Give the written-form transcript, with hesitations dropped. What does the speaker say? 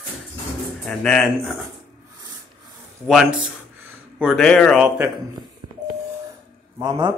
And then once we're there, I'll pick Mom up.